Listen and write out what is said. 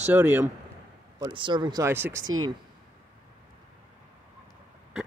Sodium, but it's serving size 16.